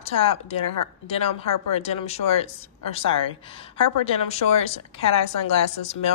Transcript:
Top, denim Harper denim shorts, or sorry, Harper denim shorts, cat eye sunglasses,